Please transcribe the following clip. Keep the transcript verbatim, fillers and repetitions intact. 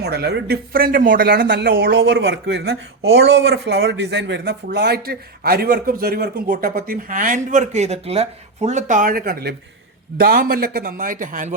Model ഒരു different മോഡലാണ്. നല്ല all over work വരുന്ന, all over flower design വരുന്ന, ഫുള്ളായിട്ട് അരിവർക്കും സെറി വർക്കും ഗോട്ടാപ്പത്തിയും ഹാൻഡ് വർക്ക് ചെയ്തിട്ടുള്ള, ഫുള്ള് താഴെ കണ്ടില്ലേ, ദാമല്ലൊക്കെ നന്നായിട്ട് ഹാൻഡ്.